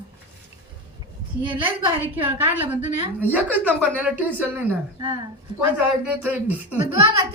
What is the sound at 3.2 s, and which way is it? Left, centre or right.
A woman's voice, centre.